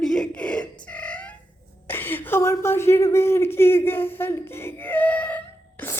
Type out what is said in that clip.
নিয়ে গিয়েছে। আমার মাসির মেয়ের কি জ্ঞান, কি জ্ঞান।